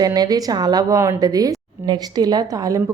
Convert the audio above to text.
అనేది చాలా బాగుంటుంది. నెక్స్ట్ ఇలా తాలింపు.